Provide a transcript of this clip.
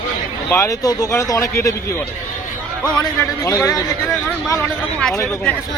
বাইরে তো দোকানে তো অনেক রেটে বিক্রি করে। ও অনেক রেটে বিক্রি করে। অনেক রেটে বিক্রি। এখানে অনেক মাল অনেক রকম আছে। অনেক রকম আছে।